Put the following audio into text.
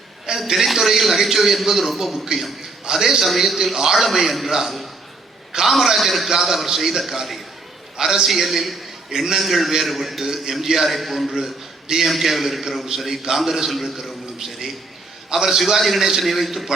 திரைத்துறையில் நகைச்சுவை என்பது ரொம்ப முக்கியம். அதே சமயத்தில் ஆளுமை என்றால் காமராஜருக்காக அவர் செய்த காரியம். அரசியலில் எண்ணங்கள் வேறுபட்டு எம்ஜிஆரை போன்று டிஎம்கேவில் இருக்கிறவங்களும் சரி, காங்கிரஸில் இருக்கிறவங்களும் சரி, அவர் சிவாஜி கணேசனை வைத்து.